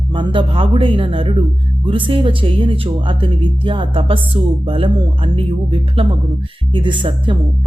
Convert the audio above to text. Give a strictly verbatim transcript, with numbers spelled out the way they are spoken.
మందభాగుడైన నరుడు గురుసేవ చెయ్యనిచో అతని విద్య, తపస్సు, బలము అన్నియు విఫలమగును. ఇది సత్యము.